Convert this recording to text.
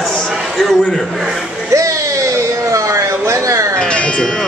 You're a winner. Yay, you are a winner. That's it.